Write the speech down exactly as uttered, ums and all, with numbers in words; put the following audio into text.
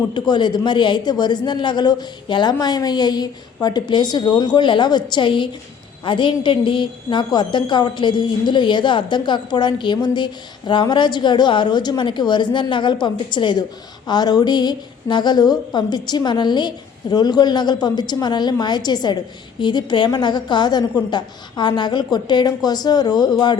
ముట్టుకోలేదు. మరి అయితే ఒరిజినల్ నగలు ఎలా మాయమయ్యాయి? వాటి place roll gold ఎలా వచ్చాయి? అదేంటండి నాకు అర్థం కావట్లేదు. ఇందులో ఏదో అర్థం కాకపోవడానికి ఏముంది? రామరాజుగాడు ఆ రోజు మనకి ఒరిజినల్ నగలు పంపించలేదు. ఆ రౌడీ నగలు పంపించి మనల్ని రోల్ గోల్డ్ నగలు పంపించి మనల్ని మాయ చేశాడు. ఇది ప్రేమ నగ కాదు అనుకుంటా. ఆ నగలు కొట్టేయడం కోసం రో వాడు.